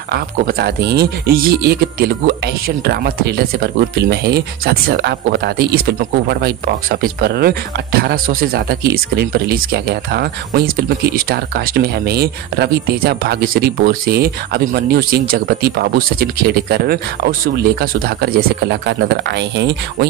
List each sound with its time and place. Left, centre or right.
0.1 s speech: right